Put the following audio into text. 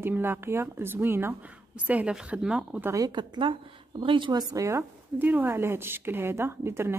ملاقيه زوينة وسهلة في الخدمة ودغيا كتطلع. بغيتوها صغيرة ديروها على هذا الشكل هذا اللي درنا.